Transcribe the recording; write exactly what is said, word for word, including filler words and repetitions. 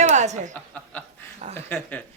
કેવા છે?